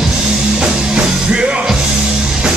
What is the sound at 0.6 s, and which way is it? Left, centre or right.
Music, centre.